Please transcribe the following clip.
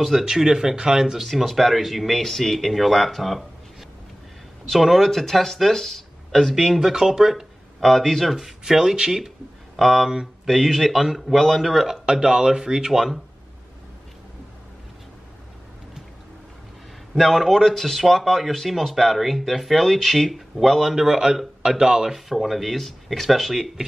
Those are the two different kinds of CMOS batteries you may see in your laptop. So in order to test this as being the culprit, these are fairly cheap. They're usually well under $1 for each one. Now, in order to swap out your CMOS battery, they're fairly cheap, well under $1 for one of these, especially if